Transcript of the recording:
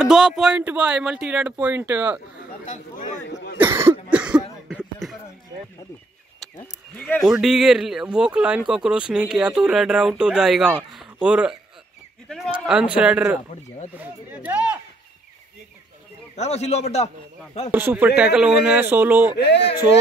2 point by multi red point. और डीगे वोक line को cross नहीं किया तो रेडर आउट हो जाएगा। और अंश raider super tackle on है, सोलो।